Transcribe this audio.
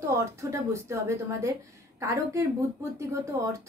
অর্থটা বুঝতে হবে তোমাদের। কারকের ব্যুৎপত্তিগত অর্থ।